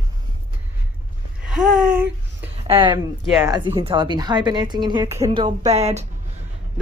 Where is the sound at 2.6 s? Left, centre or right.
Centre.